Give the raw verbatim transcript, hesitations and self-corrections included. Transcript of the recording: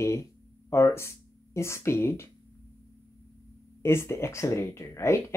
Or speed is the accelerator, right?